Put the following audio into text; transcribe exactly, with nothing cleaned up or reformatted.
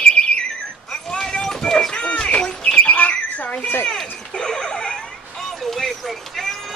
I'm wide open. Nine. Ah, sorry. Sorry. Ten. All the way from down.